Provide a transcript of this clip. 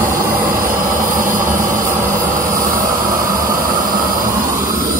(no speech)